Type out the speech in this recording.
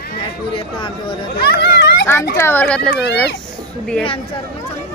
आमच्या वर्गातल्या सुधी आहे.